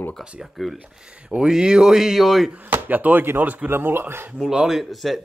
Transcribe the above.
Julkaisija kyllä. Oi, oi, oi. Ja toikin olisi kyllä, mulla oli se.